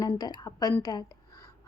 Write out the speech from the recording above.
नंतर आपण त्यात.